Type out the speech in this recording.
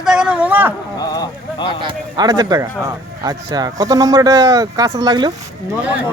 8000 টাকা। আচ্ছা, কত নম্বর এটা কার সাথে লাগলো?